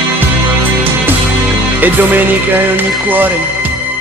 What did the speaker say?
E domenica e ogni cuore.